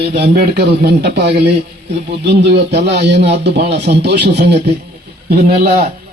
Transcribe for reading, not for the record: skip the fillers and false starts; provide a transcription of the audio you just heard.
ಇದು ಅಂಬೇಡ್ಕರ್ ಮಂಟಪ ಆಗಲಿ, ಇದು ಬುದ್ಧಂದು ಇವತ್ತೆಲ್ಲ ಏನಾದ್ದು ಬಹಳ ಸಂತೋಷದ ಸಂಗತಿ. ಇದನ್ನೆಲ್ಲ.